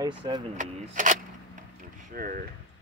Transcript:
70s for sure.